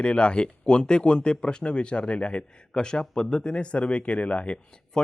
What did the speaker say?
केलेला आहे, कोणते कोणते प्रश्न विचारलेले आहेत, कशा पद्धतीने सर्वे केलेला आहे.